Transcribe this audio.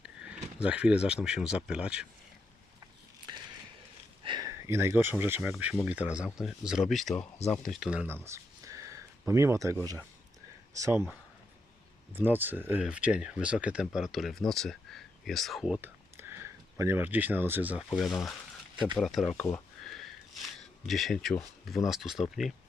Za chwilę zaczną się zapylać. I najgorszą rzeczą, jakbyśmy mogli teraz zrobić, to zamknąć tunel na noc. Pomimo tego, że są w dzień wysokie temperatury, w nocy jest chłód, ponieważ dziś na noc jest zapowiadana temperatura około 10-12 stopni.